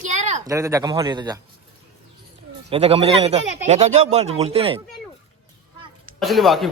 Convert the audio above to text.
જા લેતા જા, ગમે લેતા જા, લેતા ગમે તે લેતા લેતા જાઓ, બંધ ભૂલતી નહીં. પછી બાકી.